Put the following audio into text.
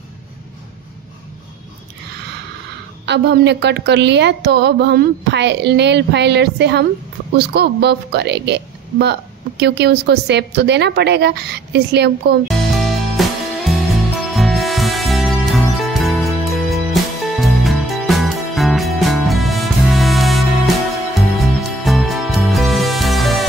अब हमने कट कर लिया, तो अब हम नेल फाइलर से हम उसको बफ करेंगे, क्योंकि उसको शेप तो देना पड़ेगा, इसलिए हमको।